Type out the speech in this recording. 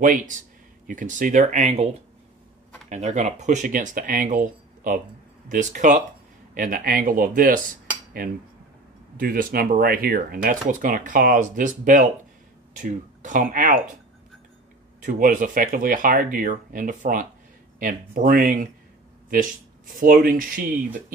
Weights, you can see they're angled, and they're going to push against the angle of this cup and the angle of this and do this number right here. And that's what's going to cause this belt to come out to what is effectively a higher gear in the front and bring this floating sheave.